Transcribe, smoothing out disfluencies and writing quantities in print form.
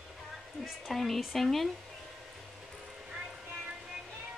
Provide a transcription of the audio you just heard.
Is Tiny singing?